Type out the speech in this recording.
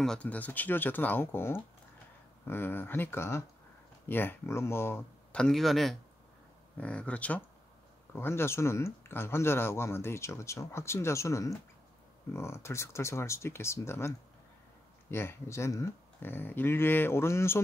같은 데서 치료제도 나오고 하니까, 예, 물론 뭐 단기간에, 예, 그렇죠. 그 환자 수는, 아니, 환자라고 하면 안 되겠죠. 그렇죠. 확진자 수는 뭐 들썩들썩 할 수도 있겠습니다만, 예, 이젠 인류의 오른손.